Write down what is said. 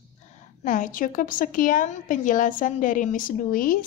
Nah, cukup sekian penjelasan dari Miss Dwi.